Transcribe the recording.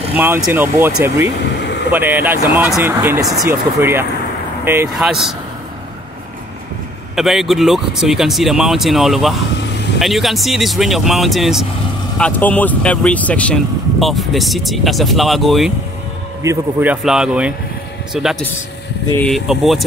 Mountain of Obo Tebri. Over there, that's the mountain in the city of Koforidua. It has a very good look, so you can see the mountain all over. And you can see this range of mountains at almost every section of the city. That's a flower going, beautiful Koforidua flower going. So that is the Obo.